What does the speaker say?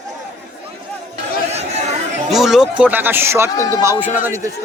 2 লক্ষ টাকার শট কিন্তু বাবুসোনাদা নিতে।